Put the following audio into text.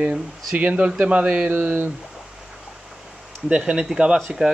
Siguiendo el tema de genética básica.